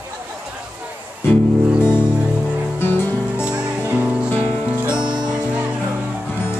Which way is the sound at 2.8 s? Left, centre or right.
Left.